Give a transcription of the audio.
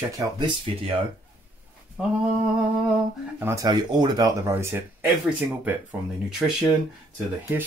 Check out this video. And I'll tell you all about the rosehip, every single bit, from the nutrition to the history.